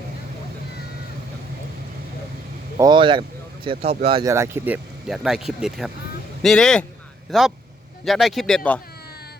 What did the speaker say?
โอ้อยากเสียท็อปว่าอยากได้คลิปเด็ดอยากได้คลิปเด็ดครับ นี่ดิเสียท็อปอยากได้คลิปเด็ดบ่?